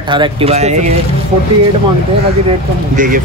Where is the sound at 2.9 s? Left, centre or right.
Right.